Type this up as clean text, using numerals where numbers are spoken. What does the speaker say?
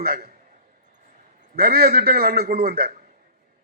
வந்தாங்க. நிறைய திட்டங்கள் அண்ணன் கொண்டு வந்தார்.